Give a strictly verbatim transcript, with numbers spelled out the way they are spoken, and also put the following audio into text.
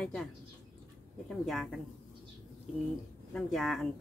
จ้ะ เฮ็ดน้ำยากัน กินน้ำยาอัน